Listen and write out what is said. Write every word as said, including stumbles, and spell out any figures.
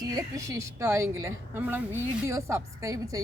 ചീരകൃഷി ഇഷ്ടമായെങ്കിൽ നമ്മളെ video subscribe.